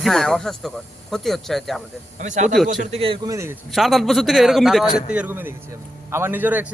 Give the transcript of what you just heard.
হ্যাঁ, অস্বাস্থ্যকর, ক্ষতি হচ্ছে এতে আমাদের। আমি 7-8 বছর থেকে এরকমই দেখেছি। 7-8 বছর থেকে এরকমই দেখছেন? থেকে এরকমই দেখেছি আমি। আমার নিজেরও।